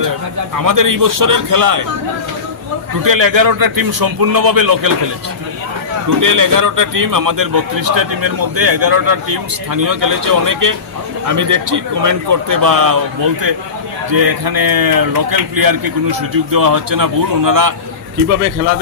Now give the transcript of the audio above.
আমাদের এই বছরের খেলায় টোটাল 11টা টিম সম্পূর্ণভাবে লোকাল খেলেছে। টোটাল 11টা টিম, আমাদের 32টা টিমের মধ্যে 11টা টিম স্থানীয় খেলেছে। অনেকে আমি দেখছি কমেন্ট করতে বা বলতে যে এখানে লোকাল প্লেয়ারকে কোনো সুযোগ দেওয়া হচ্ছে না, ভুল। ওনারা কিভাবে খেলা।